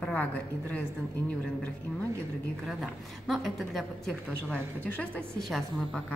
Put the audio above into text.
Прага, и Дрезден, и Нюрнберг, и многие другие города. Но это для тех, кто желает путешествовать. Сейчас мы пока